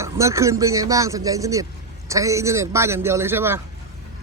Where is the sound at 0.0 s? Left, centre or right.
Centre.